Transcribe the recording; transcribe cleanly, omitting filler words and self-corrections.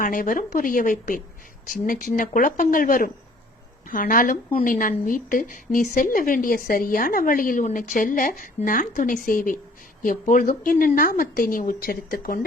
அனைவரும் புரிய வைப்பேன். சின்ன சின்ன குழப்பங்கள் வரும். ஆனாலும் உன்னை நான் மீட்டு நீ செல்ல வேண்டிய சரியான வழியில் உன்னை செல்ல நான் துணை செய்வேன். எப்பொழுதும் என் நாமத்தை நீ உச்சரித்துக் கொண்டு.